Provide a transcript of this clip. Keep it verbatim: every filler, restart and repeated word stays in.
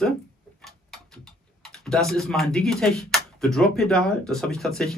Das ist mein Digitech The Drop Pedal. Das habe ich tatsächlich.